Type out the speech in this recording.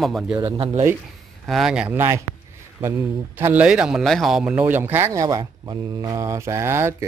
Mà mình dự định thanh lý ha, ngày hôm nay mình thanh lý rằng mình lấy hồ mình nuôi dòng khác nha các bạn. Mình sẽ chuyển.